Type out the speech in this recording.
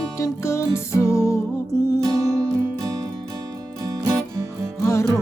จนเกินสุข อาร